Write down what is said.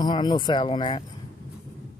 Harm, no foul on that.